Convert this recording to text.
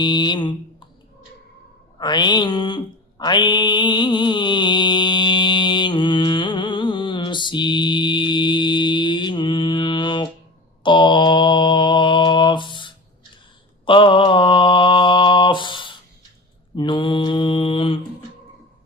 আইন আইন সিন কফ কফ নুন।